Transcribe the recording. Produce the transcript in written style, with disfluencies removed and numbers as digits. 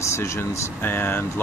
Decisions and.